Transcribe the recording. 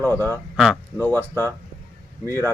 होता. 9 वाजता मी.